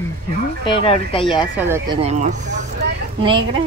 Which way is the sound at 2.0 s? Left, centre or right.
Right.